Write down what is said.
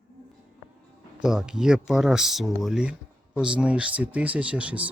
Так, є парасолі по знижці 1600.